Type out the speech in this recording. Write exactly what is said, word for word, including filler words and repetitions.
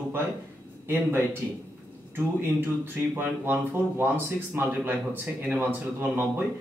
Pi N by T two into three point one four one six multiply হচ্ছে N এর মান ছিল তোমার নব্বই।